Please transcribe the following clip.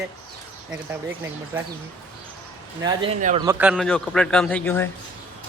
એના કરતાં આપણે એકને એક મટ રાખી છે. અને આજે છે ને આપણે મકાનનું જો કમ્પ્લીટ કામ થઈ ગયું છે.